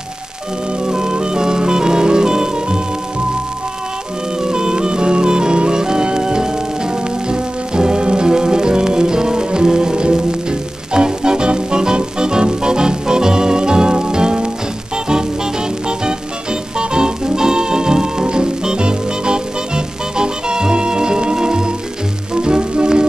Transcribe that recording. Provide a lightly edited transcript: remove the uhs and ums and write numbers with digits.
(no speech)